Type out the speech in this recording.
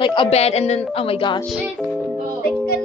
Like a bed and then, oh my gosh. Like you can.